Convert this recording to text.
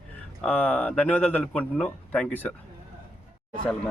ధన్యవాదాలు తెలుపుకుంటున్నాం. Thank you sir.